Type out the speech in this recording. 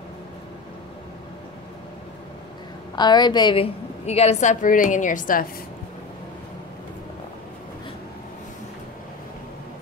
All right, baby. You got to stop rooting in your stuff.